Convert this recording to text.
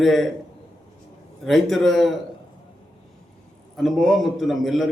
ರೈತರ ಅನುಭವ ಮತ್ತು ನಮ್ಮೆಲ್ಲರಿಗೂ.